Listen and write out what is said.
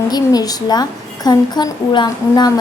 मिर्चला खणखण उन्हामध्ये.